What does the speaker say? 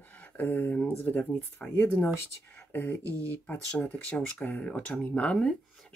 Z wydawnictwa Jedność i patrzę na tę książkę oczami mamy.